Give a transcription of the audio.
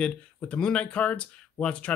With the Moon Knight cards. We'll have to try